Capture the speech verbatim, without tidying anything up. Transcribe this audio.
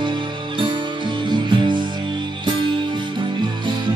(no speech)